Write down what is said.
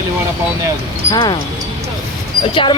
वडापाव नाही अजून. हां, चार.